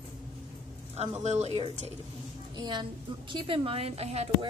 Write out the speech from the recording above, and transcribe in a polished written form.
I'm a little irritated. And keep in mind, I had to wear